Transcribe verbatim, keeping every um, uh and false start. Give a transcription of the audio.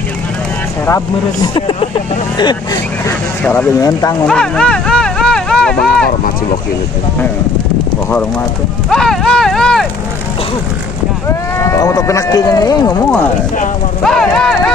Serab meureun. Serab nyentang mana. Bang hormat si Boki itu. Heeh. Hormat. Kamu tok penak kieu ngomong.